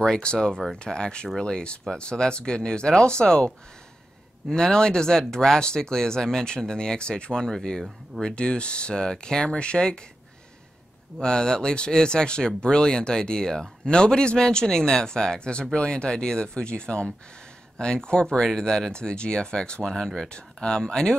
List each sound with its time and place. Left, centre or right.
0.0 s speech: centre
11.1 s speech: centre